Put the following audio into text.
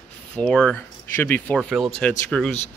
Four, should be four Phillips head screws.